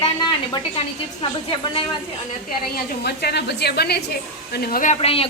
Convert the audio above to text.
અને બટેકાની ચિપ્સના ભજીયા બનાવ્યા છે અને અત્યારે અહીંયા જો મરચાના ભજીયા બને છે. અને હવે આપણે અહીંયા.